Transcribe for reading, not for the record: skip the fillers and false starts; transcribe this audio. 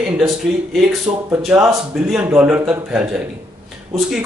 Industry 150 billion dollar तक फैल जाएगी। उसकी।